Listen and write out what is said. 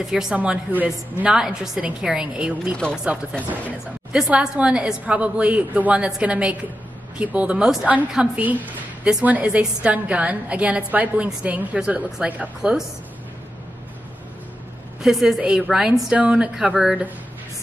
If you're someone who is not interested in carrying a lethal self-defense mechanism. This last one is probably the one that's gonna make people the most uncomfy. This one is a stun gun. Again, it's by BlingSting. Here's what it looks like up close. This is a rhinestone covered